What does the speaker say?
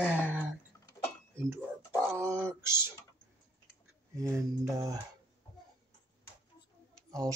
Back into our box, and I'll